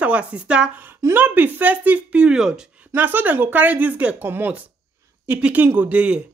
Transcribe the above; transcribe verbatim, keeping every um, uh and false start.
Our sister, no be festive period. Na so dem go carry this girl comot. E pikin go dey here.